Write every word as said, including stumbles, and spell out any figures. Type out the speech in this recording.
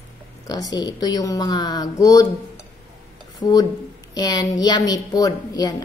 Kasi ito yung mga good food and yummy food. Yan.